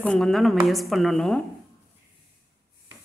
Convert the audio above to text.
குங்குமம் தான் நம்ம யூஸ் பண்ணணும்.